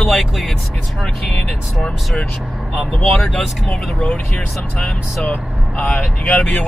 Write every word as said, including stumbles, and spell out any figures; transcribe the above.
Likely it's it's hurricane and storm surge. Um, the water does come over the road here sometimes, so uh, you gotta be aware.